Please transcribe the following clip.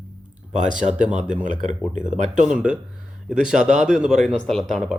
പാശ്ചാത്യ മാധ്യമങ്ങളൊക്കെ റിപ്പോർട്ട് ചെയ്തത്. മറ്റൊന്നുണ്ട്, ഇത് ഷദാദ് എന്ന് പറയുന്ന സ്ഥലത്താണ്.